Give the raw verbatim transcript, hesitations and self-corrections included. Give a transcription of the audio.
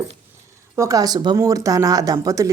ఒక శుభముహూర్తాన దంపతులు.